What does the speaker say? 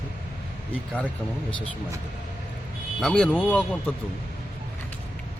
ಈ ಕಾರ್ಯಕ್ರಮವನ್ನು ಯಶಸ್ವಿ ಮಾಡಿದ್ದಾರೆ. ನಮಗೆ ನೋವಾಗುವಂಥದ್ದು.